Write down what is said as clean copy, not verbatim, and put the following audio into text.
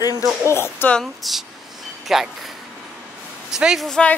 In de ochtend. Kijk. 2 voor 5.